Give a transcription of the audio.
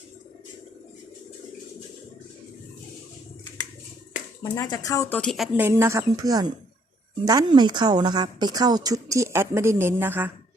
มันน่าจะเข้าตัวที่แอดเน้นนะคะเพื่อนๆดันไม่เข้านะคะ ไปเข้าชุดที่แอดไม่ได้เน้นนะคะ